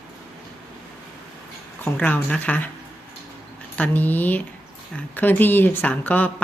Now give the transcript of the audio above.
ของเรานะคะ ตอนนี้ เครื่องที่ 23 ก็